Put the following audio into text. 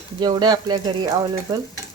जेवढ्या आपल्या घरी अवेलेबल.